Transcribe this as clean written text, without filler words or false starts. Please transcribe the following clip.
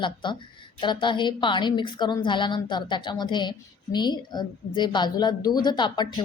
लागतं. तर आता हे पाणी मिक्स करून झाल्यानंतर त्याच्यामध्ये मी जे बाजूला दूध तापत ठेवलं.